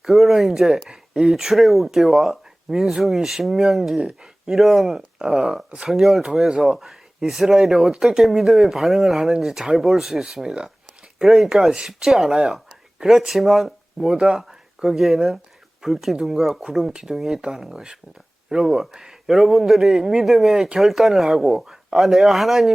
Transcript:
그거는 이제 이 출애굽기와 민수기, 신명기 이런 성경을 통해서 이스라엘이 어떻게 믿음의 반응을 하는지 잘 볼 수 있습니다. 그러니까 쉽지 않아요. 그렇지만 뭐다? 거기에는 불기둥과 구름기둥이 있다는 것입니다. 여러분들이 믿음의 결단을 하고, 아, 내가 하나님